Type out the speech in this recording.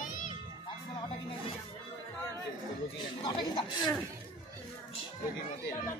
Blocking मात्रै हेर्नु।